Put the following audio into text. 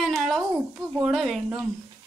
அளவு உப்பு போட வேண்டும்.